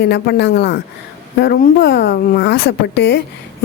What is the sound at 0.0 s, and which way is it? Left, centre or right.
A woman's voice, left.